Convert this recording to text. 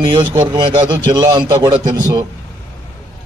నియోజకవర్గమే కాదు, జిల్లా అంతా కూడా తెలుసు.